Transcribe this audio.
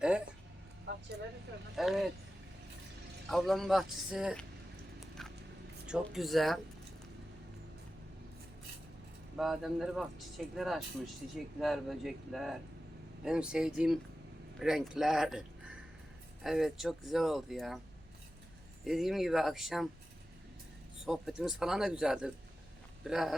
E? Bahçeleri görmek. Evet. Ablamın bahçesi çok güzel. Bademleri bak, çiçekler açmış. Çiçekler, böcekler. Benim sevdiğim renkler. Evet, çok güzel oldu ya. Dediğim gibi akşam sohbetimiz falan da güzeldi. Biraz.